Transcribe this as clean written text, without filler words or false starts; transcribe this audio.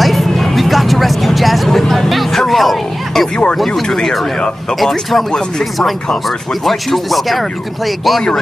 Life? We've got to rescue Jasmine and Hello. If you are new to the area, the Every time we come to a Monstropolis Chamber of Commerce would like to if you choose the scarab, welcome you. You can play a game. While you're